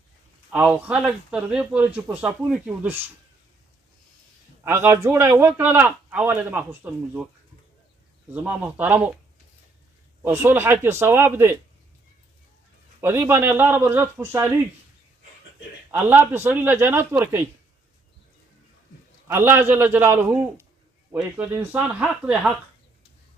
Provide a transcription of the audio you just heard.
او خلک تر دې پورې چې په صفونو کې وده شو، هغه جوړه یې وکړله، اوله د ماخوستن لمونځ وکړ. زما محترمو، په صلح کې ثواب دی، په دې باندې الله رب العزت خوشحالېږي، الله په سړي له جنت ورکوي. الله جل جلاله وایي که د انسان حق دی، حق.